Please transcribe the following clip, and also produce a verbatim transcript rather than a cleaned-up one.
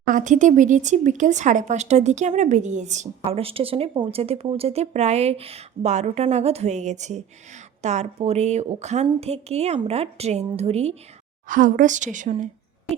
কাঁথিতে বেরিয়েছি বিকেল সাড়ে পাঁচটার দিকে আমরা বেরিয়েছি। হাওড়া স্টেশনে পৌঁছাতে পৌঁছাতে প্রায় বারোটা নাগাদ হয়ে গেছে। তারপরে ওখান থেকে আমরা ট্রেন ধরি হাওড়া স্টেশনে।